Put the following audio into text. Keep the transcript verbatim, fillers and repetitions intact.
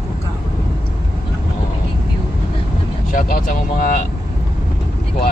Oh. Shout out sa mga.